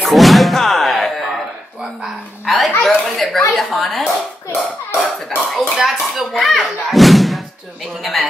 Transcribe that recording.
Kauai pie. I like, what is it, Road to Hana? That's the best. Oh, that's the one. That's Making a mess.